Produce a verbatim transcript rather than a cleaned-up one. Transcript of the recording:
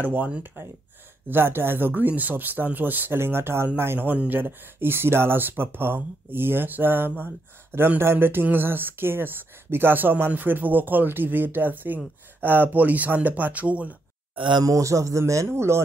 At one time that uh, the green substance was selling at all nine hundred E C dollars per pound. Yes, uh, man. Them time the things are scarce because some man afraid for go cultivate that thing. Uh, police on the patrol. Uh, most of the men who learn.